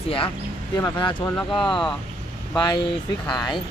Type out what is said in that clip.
เสียเตรียมบัตรประชาชนแล้วก็ ใบซื้อขาย